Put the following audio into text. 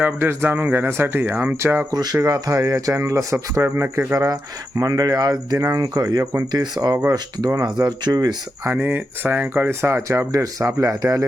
Updates जाणून घेण्यासाठी आमच्या कृषी गाथा या चॅनलला सबस्क्राईब नक्की करा. मंडळी, आज दिनांक 29 ऑगस्ट 2024 आणि सायंकाळी 6चे अपडेट्स आपल्या हाती आले.